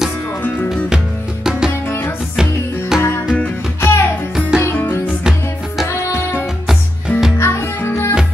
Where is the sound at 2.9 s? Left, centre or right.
Left.